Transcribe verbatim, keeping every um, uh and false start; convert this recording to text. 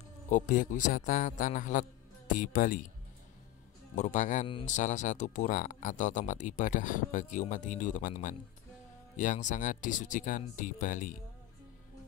Objek wisata Tanah Lot di Bali merupakan salah satu pura atau tempat ibadah bagi umat Hindu teman-teman, yang sangat disucikan di Bali.